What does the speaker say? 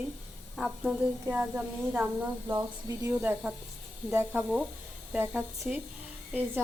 আপনাদেরকে আজ আমি রান্নার ব্লগস ভিডিও দেখাচ্ছি। এই যে।